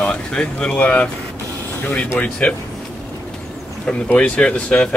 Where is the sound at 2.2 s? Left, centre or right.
Centre.